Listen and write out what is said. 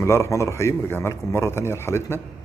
الله الرحمن الرحيم. رجعنا لكم مرة تانية لحالتنا.